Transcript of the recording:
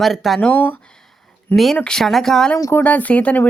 మరి తను నేను క్షణకాలం కూడా సీతను.